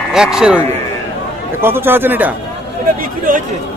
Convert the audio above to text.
1 সের হইবে। কত চাচ্ছেন এটা? এটা বিক্রি হয়েছে।